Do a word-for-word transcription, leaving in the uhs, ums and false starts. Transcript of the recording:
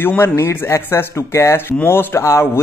Consumer needs access to cash. Most are.